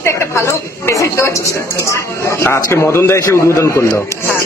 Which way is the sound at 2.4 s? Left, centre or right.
Left.